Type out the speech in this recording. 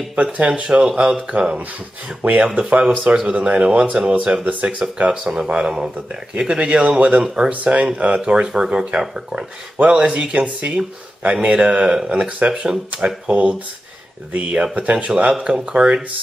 Potential outcome. We have the Five of Swords with the Nine of Wands, and we also have the Six of Cups on the bottom of the deck. You could be dealing with an Earth sign, Taurus, Virgo, Capricorn. Well, as you can see, I made an exception. I pulled the potential outcome cards.